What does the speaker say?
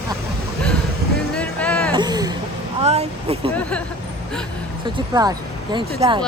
Güldürme. Ay. Çocuklar, gençler.